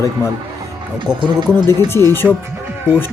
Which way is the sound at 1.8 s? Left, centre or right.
Left.